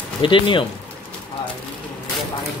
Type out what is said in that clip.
এটাই নিয়ম। হ্যাঁ, এটা পানি।